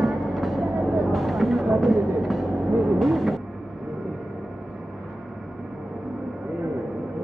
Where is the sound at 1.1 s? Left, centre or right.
Centre.